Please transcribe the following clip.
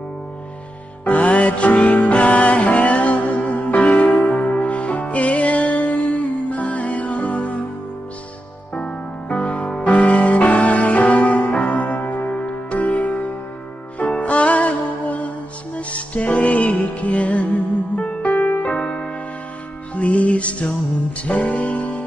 I dreamed I held you in my arms. When I awoke, dear, I was mistaken. Please don't take.